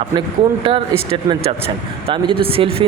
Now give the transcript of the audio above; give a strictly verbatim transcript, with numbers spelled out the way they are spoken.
আপনি কোনটার স্টেটমেন্ট চাচ্ছেন। তা আমি যদি সেলফি।